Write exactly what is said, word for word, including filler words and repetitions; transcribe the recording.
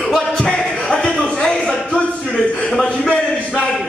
Why can't I get those A's like good students and my humanities magnet?